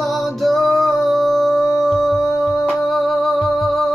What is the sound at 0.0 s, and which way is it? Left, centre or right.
Music, centre.